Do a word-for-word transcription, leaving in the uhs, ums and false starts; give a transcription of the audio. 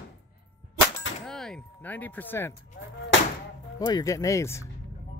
Nine, ninety percent. Oh, you're getting A's.